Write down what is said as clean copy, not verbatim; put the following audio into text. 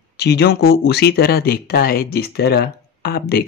चीज़ों को उसी तरह देखता है जिस तरह आप देखते।